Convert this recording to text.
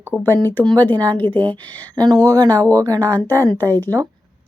ಬನ್ನಿ, ತುಂಬ ದಿನ ಆಗಿದೆ, ನಾನು ಹೋಗೋಣ ಹೋಗೋಣ ಅಂತ ಅಂತ ಇದ್ಲು.